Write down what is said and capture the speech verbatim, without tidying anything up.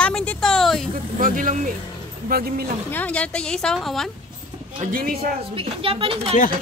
Amin dito. Bagi lang mi. Bagi mi lang. Nya, diyan tayo isaw awan. Ajini sa. Japanese.